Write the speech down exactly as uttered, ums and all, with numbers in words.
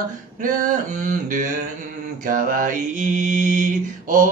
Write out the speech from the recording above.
ルンルンかわいい。